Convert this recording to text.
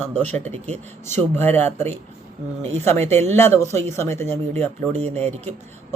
സന്തോഷമായിട്ടിരിക്കുക. ശുഭരാത്രി. ഈ സമയത്ത് എല്ലാ ദിവസവും ഈ സമയത്ത് ഞാൻ വീഡിയോ അപ്ലോഡ് ചെയ്യുന്നതായിരിക്കും.